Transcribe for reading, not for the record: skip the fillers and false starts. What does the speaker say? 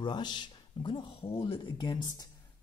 Brush. I'm going to hold it against